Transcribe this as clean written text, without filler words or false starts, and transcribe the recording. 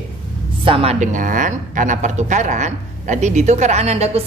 Sama dengan, karena pertukaran, berarti ditukar anandaku.